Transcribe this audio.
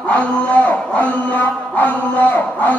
আল্লাহ আল্লাহ আল্লাহ।